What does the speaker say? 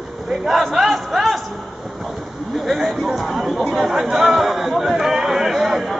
Was?